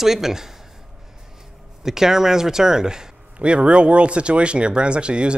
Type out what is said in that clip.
Sweeping. The cameraman's returned. We have a real world situation here. Brandon's actually using